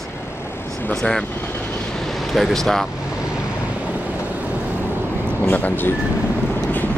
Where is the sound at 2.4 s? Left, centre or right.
Centre.